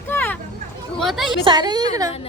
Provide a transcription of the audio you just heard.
सारे इकडं.